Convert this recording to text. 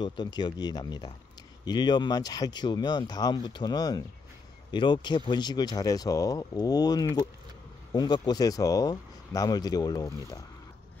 주었던 기억이 납니다. 1년만 잘 키우면 다음부터는 이렇게 번식을 잘해서 온갖 곳에서 나물들이 올라옵니다.